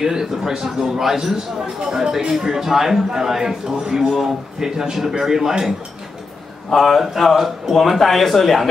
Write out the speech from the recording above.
If the price of gold rises. And I thank you for your time, and I hope you will pay attention to Barion Mining. 我们大约是2个。